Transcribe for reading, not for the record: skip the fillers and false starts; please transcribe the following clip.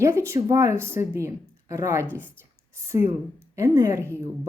Я відчуваю в собі радість, силу, енергію.